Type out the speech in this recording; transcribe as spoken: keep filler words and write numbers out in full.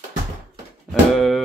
Euh,